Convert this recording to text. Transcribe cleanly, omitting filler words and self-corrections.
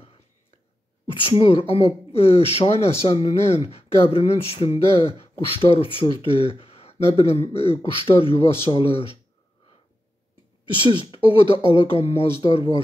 Uçmur, amma Şahin Həsənlinin qəbrinin üstündə quşlar uçurdu. Nə bilim, quşlar yuva salır. Siz o qədər alaqanmazlar var.